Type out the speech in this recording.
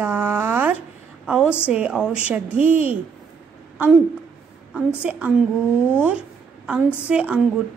औ से औषधि। अंक, अंक से अंगूर, अंक से अंगूठा।